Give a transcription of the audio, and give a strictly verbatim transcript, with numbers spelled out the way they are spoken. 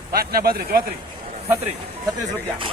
પાંચ ને બત્રીસ, ચોત્રીસ, છત્રીસ, છત્રીસ રૂપિયા.